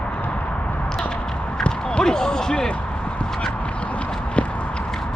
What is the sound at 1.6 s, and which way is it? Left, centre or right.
Basketball bounce, left.